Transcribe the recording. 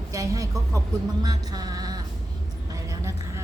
ใจให้ก็ขอบคุณมาก ๆ ค่ะ ไปแล้วนะคะ